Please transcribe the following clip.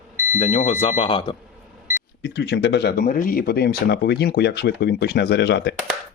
Для нього забагато. Підключимо ДБЖ до мережі і подивимося на поведінку, як швидко він почне заряджати.